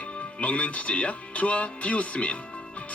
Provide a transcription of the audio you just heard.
먹는 치질약 좋아 디오스민.